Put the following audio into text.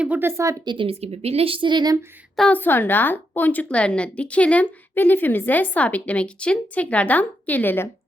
Burada sabitlediğimiz gibi birleştirelim. Daha sonra boncuklarını dikelim ve lifimize sabitlemek için tekrardan gelelim.